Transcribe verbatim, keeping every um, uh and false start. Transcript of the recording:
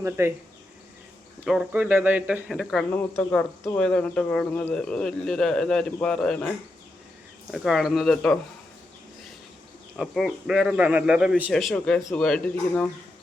എന്നിട്ടേ ഉറക്കമില്ലാതായിട്ട് എന്റെ കണ്ണ് മൊത്തം കറുത്ത് പോയതാണ് കേട്ടോ കാണുന്നത്. വലിയൊരു ഇതാരും പാറയാണ് കാണുന്നത് കേട്ടോ. അപ്പം വേറെന്താണ് എല്ലാവരുടെയും വിശേഷമൊക്കെ? സുഖമായിട്ടിരിക്കുന്നോ?